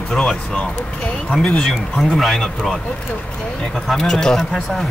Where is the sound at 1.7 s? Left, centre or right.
Centre.